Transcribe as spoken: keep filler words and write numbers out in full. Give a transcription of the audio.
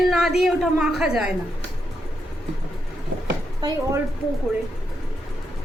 না দিয়ে ওটা মাখা যায় না, তাই অল্প করে।